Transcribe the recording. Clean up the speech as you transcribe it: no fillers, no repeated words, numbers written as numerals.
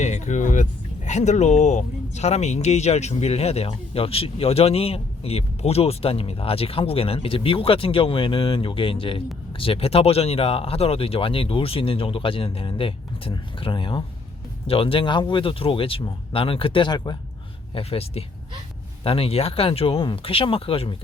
그 핸들로 사람이 engage할 준비를 해야 돼요. 역시 여전히 이 보조 수단입니다. 아직 한국에는. 이제 미국 같은 경우에는 요게 이제 그제 베타 버전이라 하더라도 이제 완전히 놓을 수 있는 정도까지는 되는데 아무튼 그러네요. 이제 언젠가 한국에도 들어오겠지 뭐. 나는 그때 살 거야. FSD. 나는 이게 약간 좀 question mark가 좀 있거든.